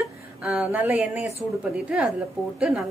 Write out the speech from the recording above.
நல்லா எண்ணெயை சூடு பண்ணிட்டு அதில் போட்டு நல்லா.